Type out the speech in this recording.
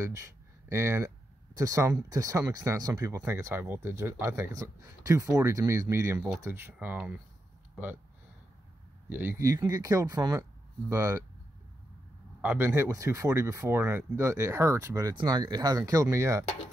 And to some extent, some people think it's high voltage. I think it's 240 to me is medium voltage. But yeah, you can get killed from it. But I've been hit with 240 before, and it hurts, but it's not, it hasn't killed me yet.